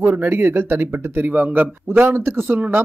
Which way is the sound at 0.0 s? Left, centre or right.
Right.